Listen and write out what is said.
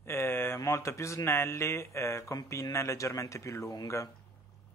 Molto più snelli, con pinne leggermente più lunghe.